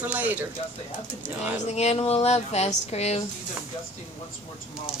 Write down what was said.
For later. There's the Animal Love Fest crew. See them gusting once more tomorrow.